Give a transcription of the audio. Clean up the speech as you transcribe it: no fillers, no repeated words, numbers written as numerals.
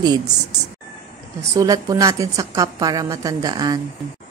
Sulat po natin sa cup para matandaan.